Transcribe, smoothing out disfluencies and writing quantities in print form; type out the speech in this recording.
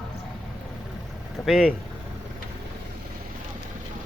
Kape.